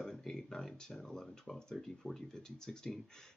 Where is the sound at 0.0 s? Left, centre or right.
Centre.